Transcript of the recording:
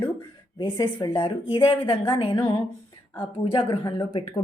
వేసేసి వెళ్ళారు. ఇదే విధంగా నేను ఆ పూజా గృహంలో.